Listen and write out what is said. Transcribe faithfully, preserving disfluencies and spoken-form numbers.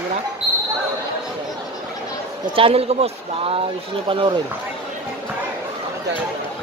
Sa channel ko, boss, baka gusto nyo panoorin.